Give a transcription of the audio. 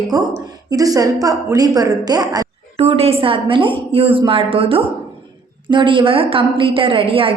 ಇದು ಸ್ವಲ್ಪ ಹುಳಿ ಬರುತ್ತೆ. 2 ಡೇಸ್ ಆದಮೇಲೆ ಯೂಸ್ ಮಾಡ್ಬೋದು. ನೋಡಿ, ಇವಾಗ ಕಂಪ್ಲೀಟಾಗಿ ರೆಡಿ ಆಗಿದೆ.